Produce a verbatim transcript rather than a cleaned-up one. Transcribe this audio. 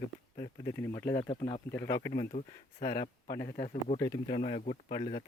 पद्धतीने म्हटलं जातं, पण आपण त्याला रॉकेट म्हणतो. सारा पाण्याचा असं गोट येतो मित्रांनो, या गोट पाडलं जातं.